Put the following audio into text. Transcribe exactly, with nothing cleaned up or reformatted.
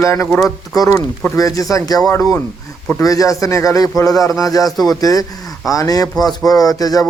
Plant growth करून फुटव्याची संख्या वाढवून फुटवे जास्त निघाले की फळधारणा जास्त होते आणि फॉस्फ त्याच्या.